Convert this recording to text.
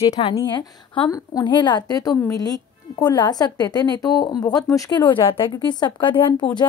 जेठानी है, हम उन्हें लाते तो मिली को ला सकते थे, नहीं तो बहुत मुश्किल हो जाता है क्योंकि सबका ध्यान पूजा।